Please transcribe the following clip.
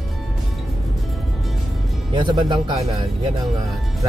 Yan sa bandang kanan, yan ang